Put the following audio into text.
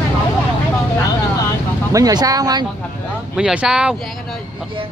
Mình nhờ sao không anh? Mình nhờ sao?